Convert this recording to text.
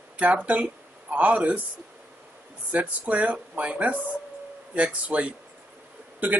Capital R is z square minus xy. To get